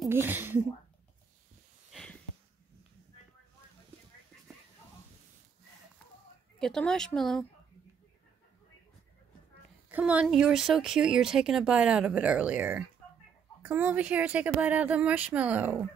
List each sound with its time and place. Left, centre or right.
0.0 s speech: centre
1.9 s a sound: centre
6.6 s speech: centre
9.8 s speech: centre